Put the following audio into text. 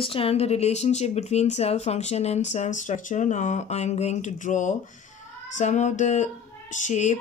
Understand the relationship between cell function and cell structure. Now I am going to draw some of the shape.